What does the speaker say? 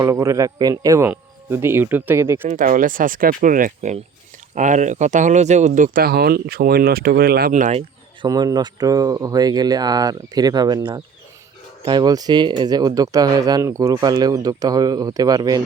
Follow করে রাখবেন এবং যদি ইউটিউব থেকে দেখছেন তাহলে সাবস্ক্রাইব করে রাখবেন। আর কথা হলো যে উদ্যোক্তা হন, সময় নষ্ট করে লাভ নাই, সময় নষ্ট হয়ে গেলে আর ফিরে পাবেন না। তাই বলছি যে উদ্যোক্তা হয়ে যান, গরু পাললে উদ্যোক্তা হতে পারবেন।